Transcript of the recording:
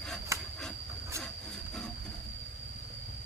(no speech)